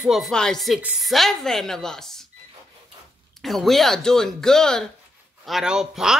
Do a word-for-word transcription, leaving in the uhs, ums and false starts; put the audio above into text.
Four, five, six, seven of us. And we are doing good at our party.